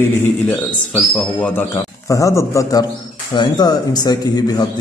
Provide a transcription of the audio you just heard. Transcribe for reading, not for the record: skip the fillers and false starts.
إلى أسفل فهو ذكر. فهذا الذكر فعند إمساكه.